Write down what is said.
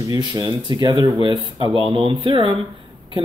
Distribution, together with a well-known theorem, can